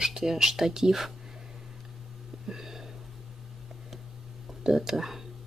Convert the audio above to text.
Что я штатив куда-то.